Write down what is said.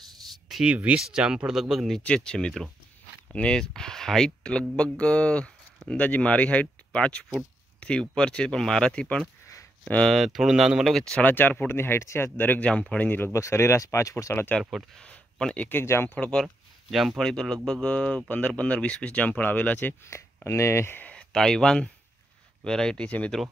થી 20 જામફળ લગભગ નીચે જ છે મિત્રો. અને હાઇટ લગભગ અંદાજે મારી હાઇટ 5 ફૂટથી ઉપર છે, પણ મારાથી પણ થોડું નાનું, મતલબ કે 4.5 ફૂટની હાઇટ છે આ દરેક જામફળીની, લગભગ સરેરાશ 5 ફૂટ 4.5 ફૂટ. પણ એક એક જામફળી પર લગભગ 15 15 20 20 જામફળ આવેલા છે. અને તાઇવાન વેરાયટી છે મિત્રો.